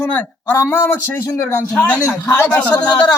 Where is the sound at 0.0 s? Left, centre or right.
Left.